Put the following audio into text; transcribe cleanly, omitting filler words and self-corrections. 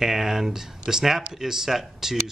And the snap is set to